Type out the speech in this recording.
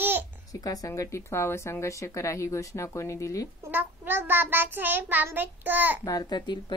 शिका, संघटित व्हा व संघर्ष करा ही घोषणा कोणी दिली? डॉक्टर बाबासाहेब आंबेडकर. भारतातील.